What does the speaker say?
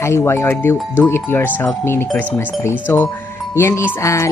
or do it yourself mini Christmas tree. So, yan is